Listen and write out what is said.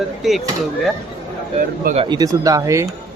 ते एक्सप्लोर करूया. तर बघा, इथे सुद्धा आहे.